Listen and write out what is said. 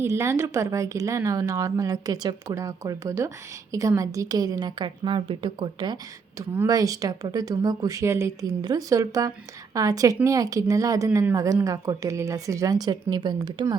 ಇಲ್ಲಾಂದರೂ ಪರವಾಗಿಲ್ಲ, ನಾವು ನಾರ್ಮಲಾಗಿ ಕೆಚಪ್ ಕೂಡ ಹಾಕ್ಕೊಳ್ಬೋದು. ಈಗ ಮಧ್ಯಕ್ಕೆ ಇದನ್ನು ಕಟ್ ಮಾಡಿಬಿಟ್ಟು ಕೊಟ್ಟರೆ ತುಂಬ ಇಷ್ಟಪಟ್ಟು ತುಂಬ ಖುಷಿಯಲ್ಲಿ ತಿಂದರು. ಸ್ವಲ್ಪ ಚಟ್ನಿ ಹಾಕಿದ್ನಲ್ಲ, ಅದು ನನ್ನ ಮಗನಿಗೆ ಹಾಕ್ಕೊಟ್ಟಿರಲಿಲ್ಲ. ಸಿಜ್ವಾನ್ ಚಟ್ನಿ ಬಂದುಬಿಟ್ಟು.